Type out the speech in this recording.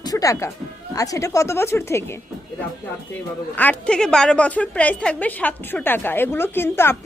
টাকা। আচ্ছা, এটা কত বছর থেকে? এটা আপনি 8 থেকে 12 বছর। 8 থেকে 12 বছর, প্রাইস থাকবে 700 টাকা। এগুলো কিন্তু।